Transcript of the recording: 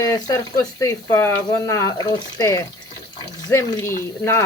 Саркостифа, вона росте в землі на